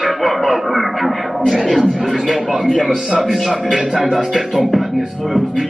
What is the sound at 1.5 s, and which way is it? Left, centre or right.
Speech, centre.